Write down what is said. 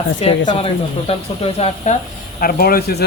আজকে একটা মারা গেছে। টোটাল ছোট হয়েছে 8টা আর বড় হয়েছে।